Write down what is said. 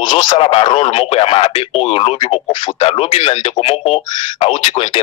Bozosala barole moko ya mabe oyo lobi bokofuta. Lobi na ndeko moko auti.